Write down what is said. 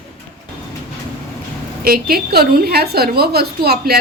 एक एक करून ह्या सर्व वस्तू आपल्याला.